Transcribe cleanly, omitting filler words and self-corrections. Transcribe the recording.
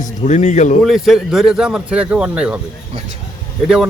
ধরে নিয়ে গেল। পুলিশ ধরেছে আমার ছেলেকে অন্যায়ভাবে। আচ্ছা। এটা।